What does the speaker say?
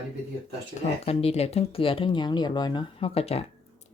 เข้ากันดีแล้วทั้งเกลือทั้งหยังเรียบร้อยเนาะเฮาก็จะ